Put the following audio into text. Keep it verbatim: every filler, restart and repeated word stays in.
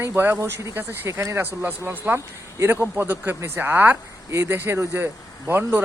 ভয়াবহ শিরিক আছে সেখানেই রাসূলুল্লাহ সাল্লাল্লাহু আলাইহি ওয়াসাল্লাম এরকম পদক্ষেপ নিয়েছে। আর এই দেশের ওই যে ভণ্ড।